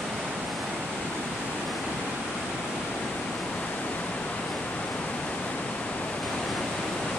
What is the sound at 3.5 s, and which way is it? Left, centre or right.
Pink noise, left.